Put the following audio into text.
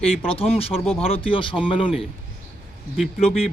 এই প্রথম সর্বভারতীয় সম্মেলনে বিপ্লবী।